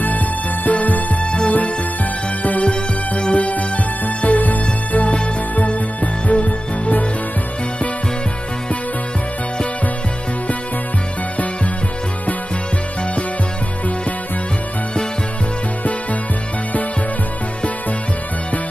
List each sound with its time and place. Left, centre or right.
0.7 s music: left
1.2 s music: left
2.6 s music: left
5.1 s music: left